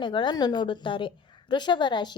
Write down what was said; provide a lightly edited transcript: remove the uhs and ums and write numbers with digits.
ನೋಡುತ್ತಾರೆ. ವೃಷಭ ರಾಶಿ.